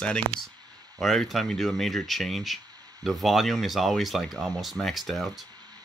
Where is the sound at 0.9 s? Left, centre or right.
Centre.